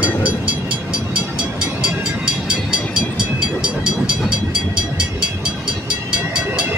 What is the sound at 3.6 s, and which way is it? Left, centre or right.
Train, centre.